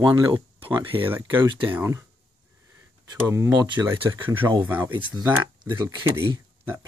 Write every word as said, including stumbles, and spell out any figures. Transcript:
One little pipe here that goes down to a modulator control valve. It's that little kiddie, that